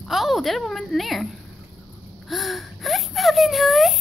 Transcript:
Oh, the other one went in there. Hi, Robin Hood.